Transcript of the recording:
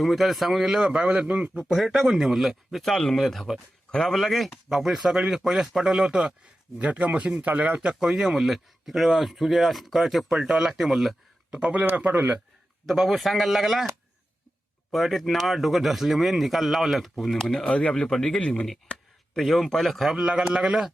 मी त्याला सांगून दिलं, बाय म्हणलं, तू पैसे टाकून दे म्हटलं, मी चाललो मला धापत खराब लागे. बापूला सकाळी मी पहिलेच पाठवलं होतं, झटका मशीन चालू का चेक करून ये म्हटलं, तिकडे सूर्य कळाचे पलटावं लागते म्हटलं. तर बापूला पाठवलं, तर बापू सांगायला लागला, पराठीत नाव डोकं धसले म्हणे, निकाल लावला पूर्ण म्हणे, अर्धी आपली पडली गेली म्हणे. तर येऊन पहिलं खराब लागायला लागलं.